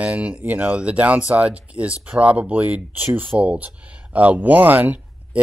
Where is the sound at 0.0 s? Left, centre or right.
Right.